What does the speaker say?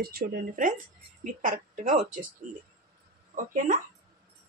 చూడండి ఫ్రెండ్స్, మీకు కరెక్ట్గా వచ్చేస్తుంది. ఓకేనా?